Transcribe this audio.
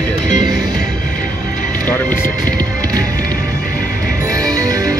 Started with 60.